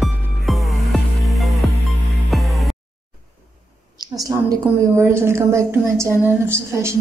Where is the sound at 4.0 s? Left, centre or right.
Centre.